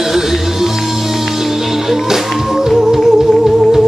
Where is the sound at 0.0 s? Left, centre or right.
Centre.